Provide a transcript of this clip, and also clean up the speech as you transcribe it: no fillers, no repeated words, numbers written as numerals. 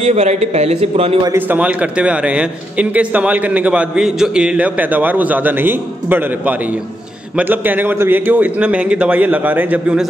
ये वैरायटी पहले से पुरानी वाली इस्तेमाल करते हुए आ रहे हैं, इनके इस्तेमाल करने के बाद भी जो यील्ड है, पैदावार, वो ज़्यादा नहीं बढ़ पा रही है। मतलब कहने का मतलब ये कि वो इतने महंगी दवाइयाँ लगा रहे हैं जब भी उन्हें।